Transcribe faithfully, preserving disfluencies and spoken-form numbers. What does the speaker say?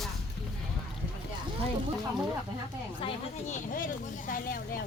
เฮ้ย ใส่มาทะเยเฮ้ยใส่แล้วแล้ว